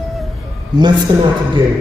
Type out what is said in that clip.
መጽናት ግን።